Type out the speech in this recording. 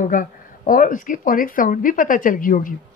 होगा और उसकी फोनिक साउंड भी पता चल गई होगी।